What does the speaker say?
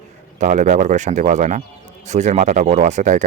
তাহলে ব্যবহার করে শান্তি পাওয়া যায় না। সুইচের মাথাটা বড় আছে, তাই।